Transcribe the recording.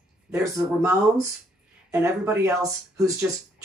There's the Ramones and everybody else who's just